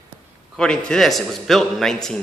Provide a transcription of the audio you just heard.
According to this, it was built in